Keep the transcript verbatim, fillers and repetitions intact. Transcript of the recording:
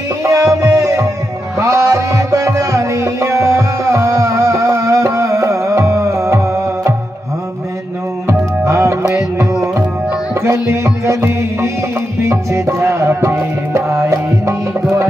मैं हार बनानिया। हाँ मैनू हाँ मैनू गली गली बिच जापे माई नी।